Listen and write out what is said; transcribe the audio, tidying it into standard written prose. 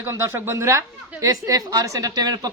দর্শক বন্ধুরা, SFRS entertainment.